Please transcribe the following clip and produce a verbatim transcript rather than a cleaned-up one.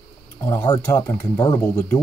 On a hardtop and convertible, the door